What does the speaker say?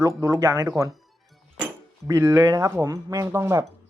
ดูลูกยางนี่ทุกคน บินเลยนะครับผมแม่งต้องแบบ